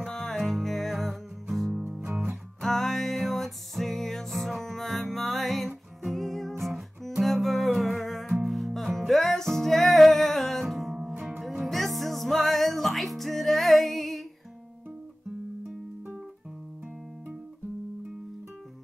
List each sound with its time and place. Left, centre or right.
0.0 s music: centre
1.9 s music: right
2.6 s music: centre
11.1 s music: centre
11.6 s music: centre